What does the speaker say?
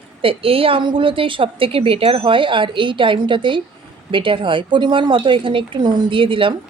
তা এই আমগুলোতেই সবথেকে বেটার হয় আর এই টাইমটাতেই বেটার হয়। পরিমাণ মতো এখানে একটু নুন দিয়ে দিলাম।